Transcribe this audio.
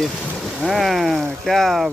हाँ, क्या।